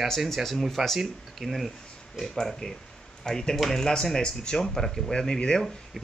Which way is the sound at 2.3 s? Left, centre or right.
Centre.